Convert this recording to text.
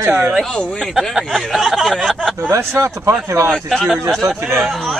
Charlie. Oh, we ain't there yet. Okay. No, that's not the parking lot that you were just looking at.